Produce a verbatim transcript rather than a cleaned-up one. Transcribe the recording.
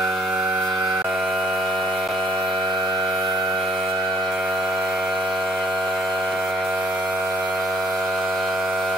(no speech)